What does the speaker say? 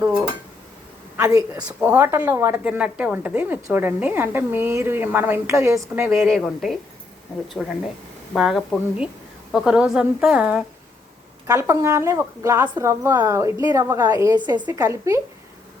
అది హోటల్లో వడ తిన్నట్టే ఉంటుంది. మీరు చూడండి, అంటే మీరు మనం ఇంట్లో చేసుకునే వేరేగా ఉంటాయి. మీరు చూడండి, బాగా పొంగి ఒక రోజంతా కలపంగానే ఒక గ్లాసు రవ్వ, ఇడ్లీ రవ్వగా వేసేసి కలిపి.